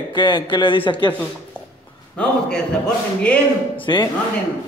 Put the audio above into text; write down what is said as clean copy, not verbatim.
¿Qué le dice aquí a sus...? No, pues que se porten bien. ¿Sí? No anden.